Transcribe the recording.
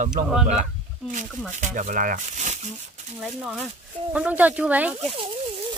Lông rồi là. Ừ, có mà ta. Giờ là à. Lấy nó ha. Không trong cho chú vậy.